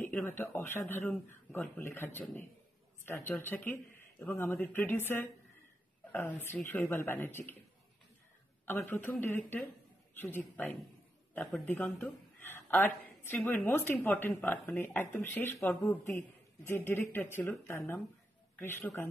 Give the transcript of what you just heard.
এরকম একটা অসাধারণ গল্প লেখার জন্যে স্টার জলসাকে এবং আমাদের প্রডিউসার শ্রী শৈবাল ব্যানার্জিকে। আমার প্রথম ডিরেক্টর সুজিত পাইন, তারপর দিগন্ত, আর শ্রীময়ীর most important part, মানে একদম শেষ পর্ব অবধি যে ডিরেক্টর ছিল তার নাম কৃষ্ণকান্ত।